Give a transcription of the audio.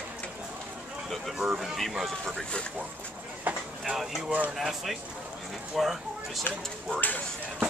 The Verve and Vemma is a perfect fit for them. Now, you were an athlete? Mm-hmm. Were, you said? Were, yes. Yeah.